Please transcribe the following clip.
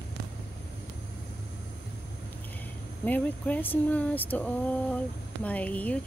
Merry Christmas to all my YouTube.